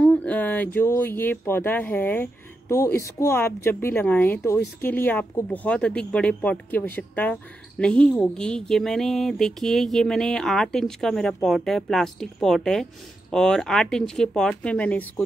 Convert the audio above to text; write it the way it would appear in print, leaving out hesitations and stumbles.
जो ये पौधा है तो इसको आप जब भी लगाएं तो इसके लिए आपको बहुत अधिक बड़े पॉट की आवश्यकता नहीं होगी। ये मैंने देखिए, ये मैंने 8 इंच का मेरा पॉट है, प्लास्टिक पॉट है, और 8 इंच के पॉट में मैंने इसको